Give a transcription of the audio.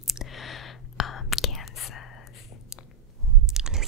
Kansas.